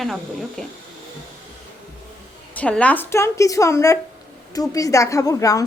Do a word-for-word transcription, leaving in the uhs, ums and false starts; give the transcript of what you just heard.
নব্বই, ওকে। আচ্ছা, last one কিছু আমরা টু পিস দেখাবো গ্রাউন্ড।